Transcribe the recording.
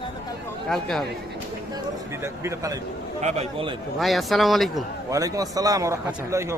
কালকে হবে। হ্যাঁ ভাই, বলেন। তো ভাই, আসসালামু আলাইকুম। ওয়ালাইকুম আসসালাম রহমতুল্লাহ।